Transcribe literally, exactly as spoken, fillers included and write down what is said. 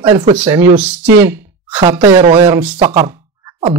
ألف وتسعمئة وستين خطير وغير مستقر.